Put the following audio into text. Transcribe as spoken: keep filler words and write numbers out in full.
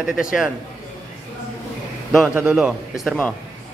Titest yan. Doon, sa dulo. Tester mo.